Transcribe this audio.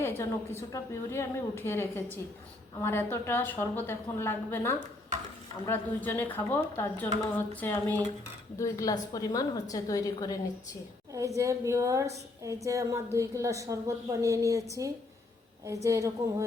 এই জন্য কিছুটা পিউরি আমি উঠিয়ে রেখেছি। আমার এতটা শরবত এখন লাগবে না, আমরা দুইজনে খাবো, তার জন্য হচ্ছে আমি 2 গ্লাস পরিমাণ হচ্ছে তৈরি করে নিচ্ছি। এই যে ভিউয়ার্স, এই যে আমার 2 গ্লাস শরবত বানিয়ে নিয়েছি, এই যে এরকম।